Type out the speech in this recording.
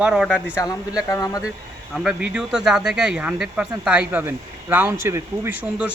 Order দিছে আলহামদুলিল্লাহ, কারণ আমরা ভিডিওতে যা দেখাই 100% তাই পাবেন। রাউন্ড শেপে খুবই সুন্দর।